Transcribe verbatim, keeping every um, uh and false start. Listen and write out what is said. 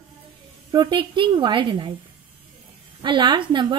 Protecting wildlife. A large number.